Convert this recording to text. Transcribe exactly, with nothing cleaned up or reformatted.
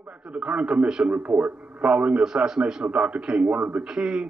Back to the Kerner Commission report following the assassination of Doctor King, one of the key